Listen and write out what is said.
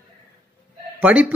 படிப்பு.